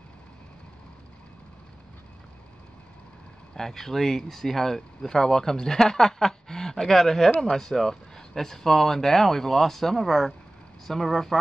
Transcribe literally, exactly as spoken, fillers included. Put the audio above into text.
Actually, see how the firewall comes down? I got ahead of myself. That's falling down. We've lost some of our some of our